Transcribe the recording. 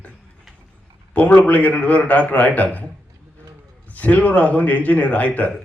பொம்பளை பிள்ளைங்க 2 பேரும் டாக்டர் ஆகிட்டாங்க. செல்வராகவன் என்ஜினியர் ஆகிட்டார்.